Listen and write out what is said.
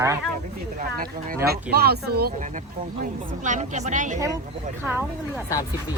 แนวกิน บ่เอาซุก สุกหลายมันเก็บบ่ได้ ขาวเลือด 30 วิ